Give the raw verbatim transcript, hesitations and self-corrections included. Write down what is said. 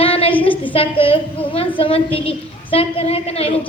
आणायची नसते साखर. माणसं म्हणतेली साखर आहे का नाही.